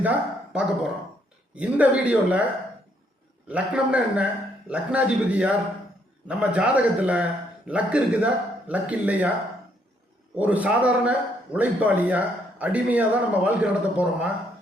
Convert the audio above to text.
தான் பார்க்க போகிறோம். இந்த வீடியோவில் லக்னம்னா என்ன, லக்னாதிபதி யார், நம்ம ஜாதகத்தில் லக் இருக்குதா லக் இல்லையா, ஒரு சாதாரண உழைப்பாளியா அடிமையாக தான் நம்ம வாழ்க்கை நடத்த போகிறோமா,